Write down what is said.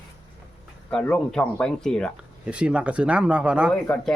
ก็ลงช่องไปจังซี่ล่ะ เอฟซีมักก็ซื้อน้ำเนาะพ่อเนาะ โอ้ยก็แจ